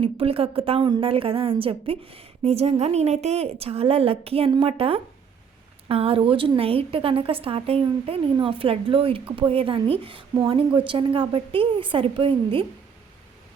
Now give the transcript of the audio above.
నిప్పులు కక్కుతా ఉండాలి కదా అని చెప్పి. నిజంగా నేనైతే చాలా లక్కీ అనమాట. ఆ రోజు నైట్ కనుక స్టార్ట్ అయ్యి ఉంటే నేను ఆ ఫ్లడ్లో ఇరుక్కుపోయేదాన్ని. మార్నింగ్ వచ్చాను కాబట్టి సరిపోయింది.